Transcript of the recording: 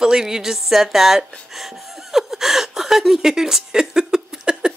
Believe you just said that on YouTube.